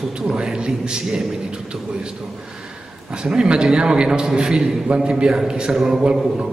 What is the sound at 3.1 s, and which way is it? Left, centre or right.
A man's voice, centre.